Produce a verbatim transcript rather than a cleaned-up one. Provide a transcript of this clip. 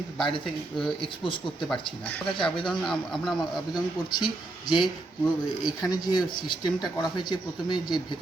বাইরে থেকে এক্সপোজ করতে পারছি না। আমার কাছে আবেদন, আম- আমরা আবেদন করছি যে পুরো এখানে যে সিস্টেমটা করা হয়েছে, প্রথমে যে ভেতর।